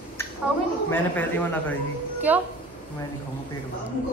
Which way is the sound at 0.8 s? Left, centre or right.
Centre.